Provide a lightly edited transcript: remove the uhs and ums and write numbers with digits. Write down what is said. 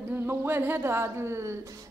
الموال هذا.